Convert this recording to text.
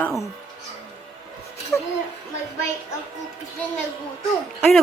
Oh. Magbike ako kasi nagutom. Ay,